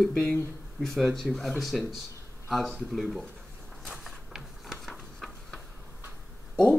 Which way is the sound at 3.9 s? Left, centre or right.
Centre.